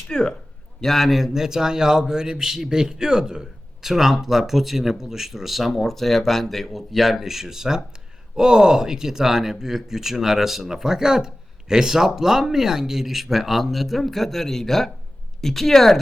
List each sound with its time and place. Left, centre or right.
0.1 s a man's voice: centre
0.8 s speech: centre